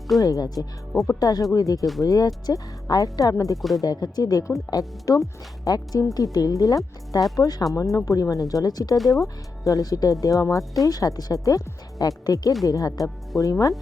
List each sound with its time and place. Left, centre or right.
0.2 s speech: left
3.8 s speech: left
5.6 s a woman's voice: left
9.1 s speech: left